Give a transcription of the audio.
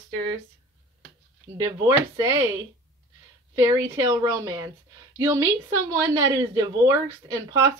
Divorcee. Fairy tale romance. You'll meet someone that is divorced and possibly